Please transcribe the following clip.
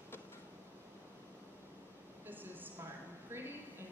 This is smart and pretty, and